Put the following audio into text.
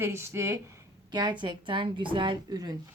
Gösterişli, gerçekten güzel ürün.